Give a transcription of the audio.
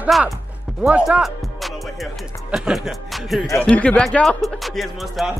Stop. One stop. Hold on, wait here. Here we go. You can back out? He has one stop.